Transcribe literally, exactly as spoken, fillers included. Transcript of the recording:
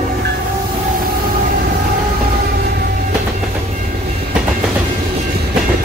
(no speech)